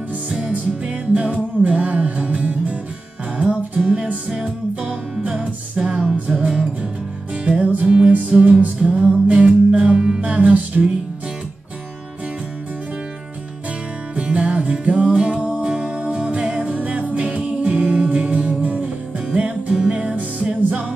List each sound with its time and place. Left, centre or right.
0.5 s music: right
3.3 s music: centre
6.1 s music: right
7.4 s music: right
14.1 s music: right
15.6 s music: centre
17.1 s a capella: right
17.5 s music: right